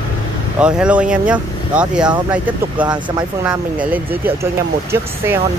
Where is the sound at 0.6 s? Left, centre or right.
Centre.